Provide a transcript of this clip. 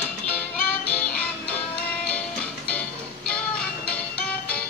You love me and the world. No one.